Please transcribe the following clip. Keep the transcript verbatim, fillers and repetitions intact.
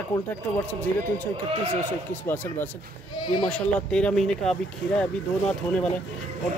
Contact WhatsApp zero तीन सौ इकतीस दो सौ इक्कीस बासठ बासठ। ये माशाल्लाह तेरह महीने का अभी खीरा है, अभी दो दांत होने वाला है और।